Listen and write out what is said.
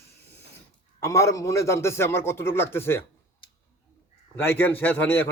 আমার মনে জানতেছে আমার কতটুকু লাগতেছে। রাইকেন শেষ হয়নি এখন।